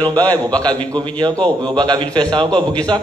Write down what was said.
Yon bagay, bon, pa ka vin kominye ankò, oubyen ou pa ka vin fè sa ankò, poukisa?